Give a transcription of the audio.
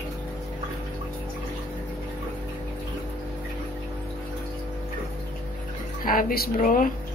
Habis, bro.